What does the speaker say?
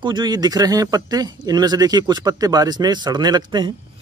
को जो ये दिख रहे हैं पत्ते, इनमें से देखिए कुछ पत्ते बारिश में सड़ने लगते हैं।